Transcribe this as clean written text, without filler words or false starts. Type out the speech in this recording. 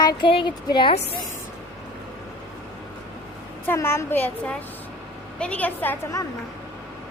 Arkaya git biraz. Tamam, bu yeter. Beni göster, tamam mı?